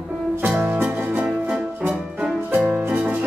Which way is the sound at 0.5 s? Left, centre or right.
Centre.